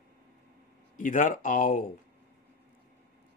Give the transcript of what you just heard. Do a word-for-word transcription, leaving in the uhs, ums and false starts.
इधर आओ।